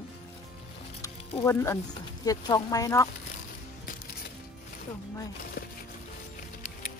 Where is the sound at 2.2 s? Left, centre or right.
Centre.